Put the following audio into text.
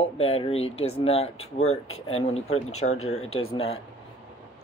Battery does not work, and when you put it in the charger, it does not.